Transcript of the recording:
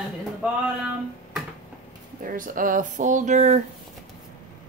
And in the bottom, there's a folder.